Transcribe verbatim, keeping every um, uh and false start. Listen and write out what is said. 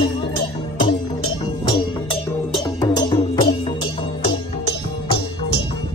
(no speech)